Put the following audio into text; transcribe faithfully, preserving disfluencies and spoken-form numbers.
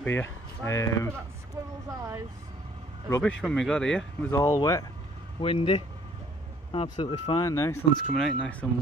Here. Um, That squirrel's eyes. Rubbish when we got here. It was all wet, windy. Absolutely fine now. Sun's coming out nice and